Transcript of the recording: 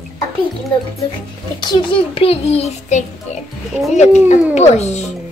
A pig, look, look. The cute little piggy is stuck there. Look, a bush.